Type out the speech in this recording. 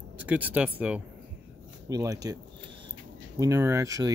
It's good stuff though. We like it. We never actually